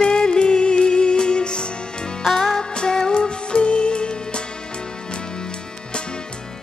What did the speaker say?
Feliz até o fim.